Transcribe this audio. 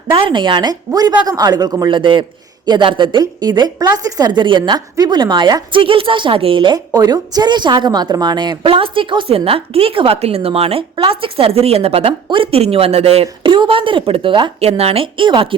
ധാരണയാണ് ഭൂരിഭാഗം ആളുകൾക്കുമുള്ളത്. യഥാർത്ഥത്തിൽ ഇത് പ്ലാസ്റ്റിക് സർജറി എന്ന വിപുലമായ ചികിത്സാ ശാഖയിലെ ഒരു ചെറിയ ശാഖ മാത്രമാണ്. പ്ലാസ്റ്റിക്കോസ് എന്ന ഗ്രീക്ക് വാക്കിൽ നിന്നുമാണ് പ്ലാസ്റ്റിക് സർജറി എന്ന പദം ഉരുത്തിരിഞ്ഞു വന്നത്. രൂപാന്തരപ്പെടുത്തുക എന്നാണ് ഈ വാക്കിന്റെ.